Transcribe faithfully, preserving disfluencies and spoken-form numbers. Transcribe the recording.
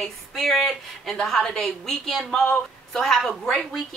Spirit, in the holiday weekend mode. So have a great weekend.